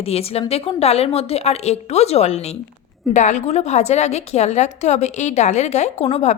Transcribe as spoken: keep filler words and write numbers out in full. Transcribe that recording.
দিয়েছিলাম। দেখুন, ডালের মধ্যে আর একটুও জল নেই। ডালগুলো ভাজার আগে খেয়াল রাখতে হবে এই ডালের গায়ে কোনোভাবে।